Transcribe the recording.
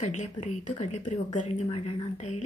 ಕಡಲೆಪುರಿ ಇತ್ತು, ಕಡಲೆಪುರಿ ಒಗ್ಗರಣೆ ಮಾಡೋಣ ಅಂತ ಹೇಳಿ.